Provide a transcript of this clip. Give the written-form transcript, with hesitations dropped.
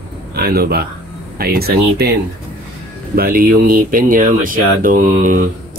Ano ba? Ayun sa ngipin. Bali yung ngipin niya masyadong